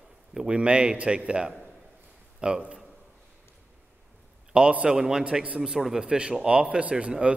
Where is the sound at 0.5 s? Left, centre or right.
Right.